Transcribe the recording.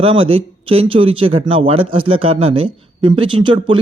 शहरामध्ये चेन चोरीची घटना वाढत असल्याकारणाने पिंपरी चिंचवड पोलीस.